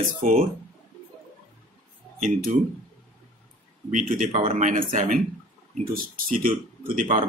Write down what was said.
4 into b to the power minus 7 into c to the power.